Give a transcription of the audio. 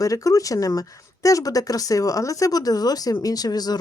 Перекрученими, теж буде красиво, але це буде зовсім інший візерунок.